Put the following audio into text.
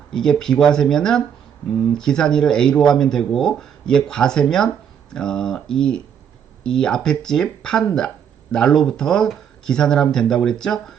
이게 비과세면은 기산일을 A로 하면 되고, 이게 과세면 이 앞에 집 판 날로부터 기산을 하면 된다고 그랬죠.